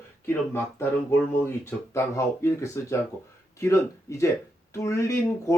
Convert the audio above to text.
길은 막다른 골목이 적당하오 이렇게 쓰지 않고 길은 이제 뚫린